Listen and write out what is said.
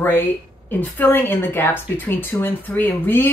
Right in filling in the gaps between 2 and 3 and really